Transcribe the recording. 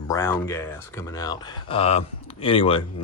Brown gas coming out. Anyway,